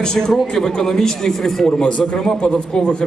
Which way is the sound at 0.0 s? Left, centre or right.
Centre.